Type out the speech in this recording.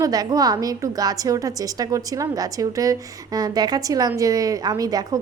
দেখো আমি একটু গাছে ওঠার চেষ্টা করছিলাম, গাছে উঠে দেখাচ্ছিলাম যে আমি দেখো।